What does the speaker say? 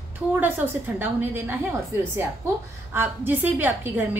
थोड़ा सा उसे ठंडा होने देना है और फिर उसे आपको, आप जिसे भी आपके घर में।